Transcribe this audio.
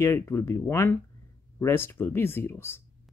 Here it will be 1, rest will be zeros.